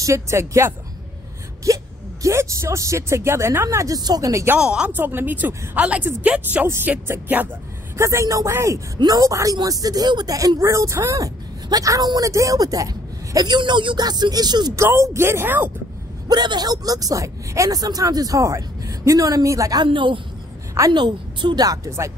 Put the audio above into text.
Shit together. Get your shit together. And I'm not just talking to y'all. I'm talking to me too. I like to get your shit together. Because ain't no way. Nobody wants to deal with that in real time. Like, I don't want to deal with that. If you know you got some issues, go get help. Whatever help looks like. And sometimes it's hard. You know what I mean? Like, I know two doctors, like